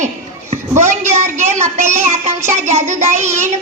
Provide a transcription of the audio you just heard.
Bonjour, je m'appelle Akanksha Jadudai.